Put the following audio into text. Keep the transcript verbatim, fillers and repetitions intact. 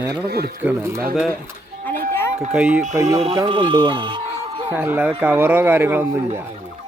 നേരെ കൊടുക്കുകയാണ്, അല്ലാതെ കൈ കൈ കൊടുക്കാൻ കൊണ്ടുപോകണം, അല്ലാതെ കവറോ കാര്യങ്ങളോ ഒന്നുമില്ല.